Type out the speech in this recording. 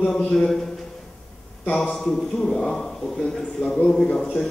Dodam, że ta struktura okrętów flagowych, a wcześniej